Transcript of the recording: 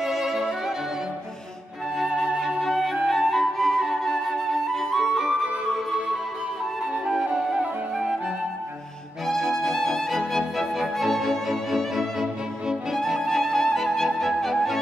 (no speech)